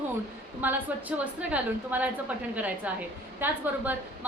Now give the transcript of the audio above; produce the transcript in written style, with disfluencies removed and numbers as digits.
होऊन तुम्हाला स्वच्छ वस्त्र घालून तुम्हाला याचं पठण करायचं आहे. त्याचबरोबर.